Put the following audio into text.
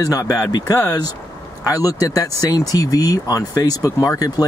Is not bad because I looked at that same TV on Facebook Marketplace.